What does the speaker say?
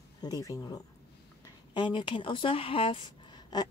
living room. And you can also have an